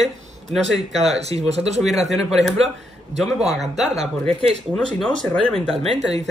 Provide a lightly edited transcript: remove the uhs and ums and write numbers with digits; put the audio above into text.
No sé, si vosotros subís reacciones, por ejemplo, yo me pongo a cantarla, porque es que uno si no se raya mentalmente. Dice,